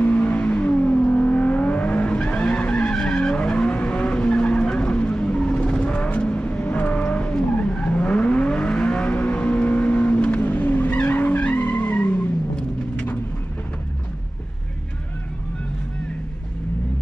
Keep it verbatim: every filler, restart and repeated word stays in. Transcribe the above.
(no speech)